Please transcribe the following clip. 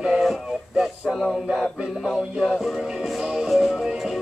That's how long I've been on ya.